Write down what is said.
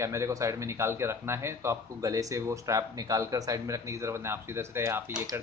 कैमरे को साइड में निकाल के रखना है तो आपको गले से वो स्ट्रैप निकाल कर साइड में रखने की ज़रूरत नहीं, आप सीधा सीधा यहाँ पे ये कर।